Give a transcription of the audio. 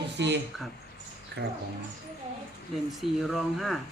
4 ครับ ครับผม เด่น 4 รอง 5